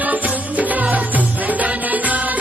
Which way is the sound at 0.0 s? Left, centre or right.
Right.